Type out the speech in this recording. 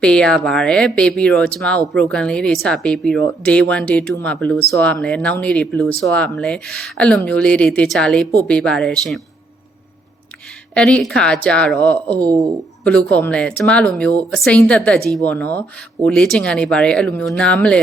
ပေးရပါတယ်ပေးပြီးတော့ကျမကို program လေးတွေချပေးပြီးတော့ day 1 day 2မှာဘယ်လိုဆော့ရမလဲနောက်နေ့တွေဘယ်လိုဆော့ရမလဲအဲ့လိုမျိုးလေးတွေသေချာလေးပို့ပေးပါတယ်ရှင်အဲ့ဒီအခါကျတော့ဟိုဘယ်လိုခေါ်မလဲကျမလိုမျိုးအစိမ်းသက်သက်ကြီးပေါ့နော်ဟိုလေ့ကျင့်ခန်းနေပါတယ်အဲ့လိုမျိုးနားမလဲ။